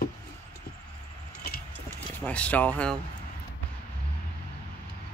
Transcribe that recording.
Here's my Stahlhelm.